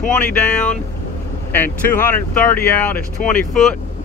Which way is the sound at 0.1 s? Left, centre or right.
Centre.